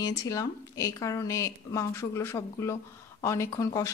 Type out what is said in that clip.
নিয়েছিলাম, এই কারণে মাংসগুলো সবগুলো অনেকক্ষণ কষা।